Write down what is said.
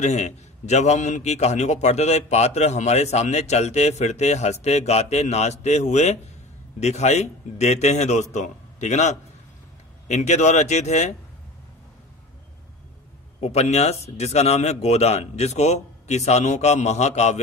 हैं। जब हम उनकी कहानियों को पढ़ते तो एक पात्र हमारे सामने चलते फिरते, हंसते, गाते, नाचते हुए दिखाई देते हैं दोस्तों, ठीक है ना। इनके द्वारा रचित है उपन्यास जिसका नाम है गोदान, जिसको किसानों का महाकाव्य।